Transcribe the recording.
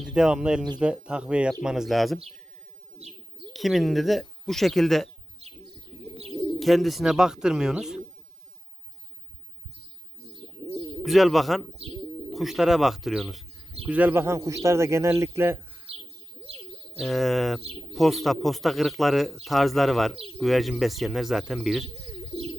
Devamlı elinizde takviye yapmanız lazım. Kiminde de bu şekilde kendisine baktırmıyorsunuz. Güzel bakan kuşlara baktırıyorsunuz. Güzel bakan kuşlar da genellikle posta kırıkları tarzları var. Güvercin besleyenler zaten bilir.